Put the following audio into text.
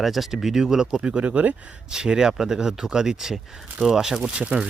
Just ভিডিওগুলো copy করে করে ছেড়ে আপনাদের কাছে ধোকা দিচ্ছে। তো আশা করছি আপনার।